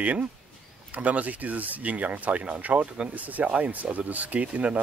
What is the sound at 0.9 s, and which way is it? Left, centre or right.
Speech, right.